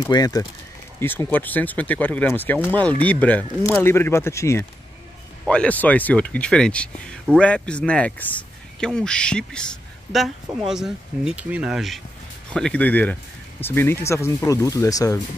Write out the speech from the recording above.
50. Isso com 454 gramas, que é uma libra de batatinha. Olha só esse outro, que diferente. Rap Snacks, que é um chips da famosa Nicki Minaj. Olha que doideira. Não sabia nem que eles estavam fazendo produto dessa.